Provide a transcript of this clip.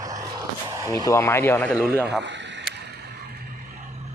มีตัวไม้เดียวน่าจะรู้เรื่องครับ